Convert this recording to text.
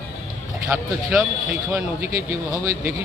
ছাত্র ছিলাম সেই সময় নদীকে যেভাবে দেখি।